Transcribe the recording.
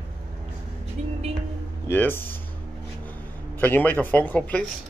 Ding ding. Yes. Can you make a phone call, please?